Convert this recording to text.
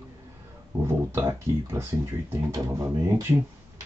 Vou voltar aqui para 180 novamente.